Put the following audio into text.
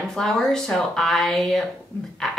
Flour. So I